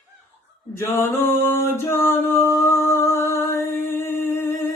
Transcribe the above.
Cano, cano.